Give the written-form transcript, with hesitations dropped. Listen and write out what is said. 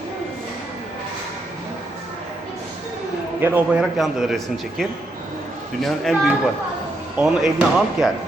Gel o bayrak yanında da resim çekin. Dünyanın en büyük bayrağı. Onu eline al gel.